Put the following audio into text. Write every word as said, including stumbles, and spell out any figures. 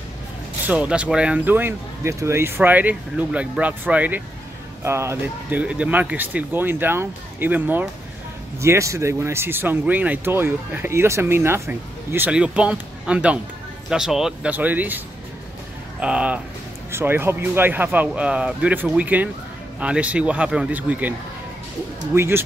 So that's what I am doing. This today is Friday. It look like Black Friday. Uh, the, the, the market is still going down even more. Yesterday when I see some green, I told you it doesn't mean nothing. Just a little pump and dump. That's all. That's all it is. Uh, so I hope you guys have a, a beautiful weekend. Uh, let's see what happens on this weekend. We just